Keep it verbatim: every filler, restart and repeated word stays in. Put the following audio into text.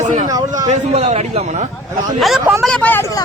பேசும்போது அவர் அடிக்கலாமாண்ணா? அது பொம்பளை போய் அடிக்கலாம்.